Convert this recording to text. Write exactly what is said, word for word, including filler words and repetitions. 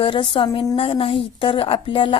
गरज स्वामींना नाही तर आपल्याला.